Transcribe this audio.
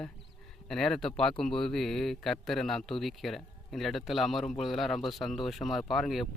இந்த நேரத்தை பார்க்கும்போது கர்த்தரை நான் துதிக்கிறேன். இந்த இடத்துல அமரும் பொழுதெல்லாம் ரொம்ப சந்தோஷமாக பாருங்கள்.